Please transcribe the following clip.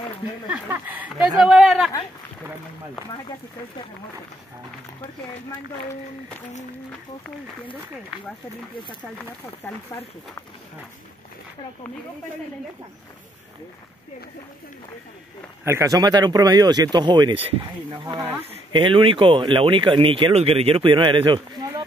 Eso fue verdad. Más allá del terremoto. Porque él mandó un coso diciendo que iba a hacer limpieza tal día por tal parte. Pero conmigo pues limpieza. Sí, él hizo mucha limpieza. Alcanzó a matar un promedio de 200 jóvenes. Ay, no jodas. Es el único, la única, ni siquiera los guerrilleros pudieron hacer eso.